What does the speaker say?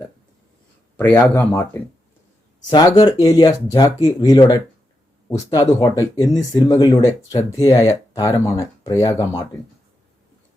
Prayaga Martin. Sagar Elias Jackie reloaded, Ustad hotel എന്നീ സിനിമകളിലൂടെ ശ്രദ്ധേയയായ താരമാണ് Prayaga Martin.